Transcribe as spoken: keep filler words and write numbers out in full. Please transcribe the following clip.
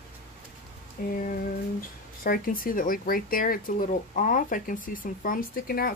And so I can see that like right there it's a little off. I can see some foam sticking out.